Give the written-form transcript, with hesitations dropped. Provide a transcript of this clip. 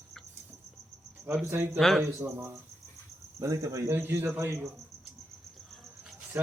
Abi sen ilk defa yiyorsun ama. Ben ilk defa yedim. Ben ikinci defa yiyorum.